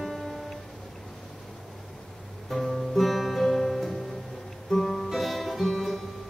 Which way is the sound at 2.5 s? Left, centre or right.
Centre.